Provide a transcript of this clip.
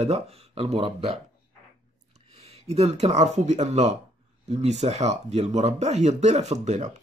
هذا المربع. إذا كنعرفوا بأن المساحة ديال المربع هي الضلع في الضلع.